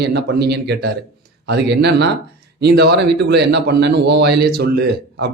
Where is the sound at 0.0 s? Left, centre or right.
Right.